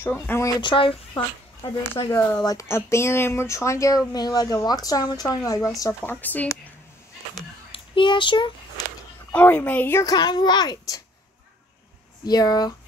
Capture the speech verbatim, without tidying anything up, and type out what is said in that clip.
Sure. And when you try, uh, there's like a like a band animatronic there, maybe like a Rockstar animatronic, like Rockstar Foxy. Yeah, sure. Alright, mate, you're kind of right. Yeah.